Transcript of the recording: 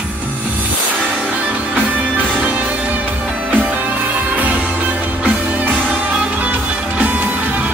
(no speech)